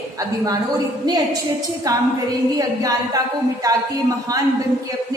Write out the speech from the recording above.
अभिमान। और इतने अच्छे अच्छे काम करेंगे, अज्ञानता को मिटा के महान बन के अपने।